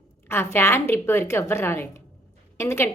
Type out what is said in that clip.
ఆ ఫ్యాన్ రిపేర్కి ఎవ్వరు రారండి. ఎందుకంటే.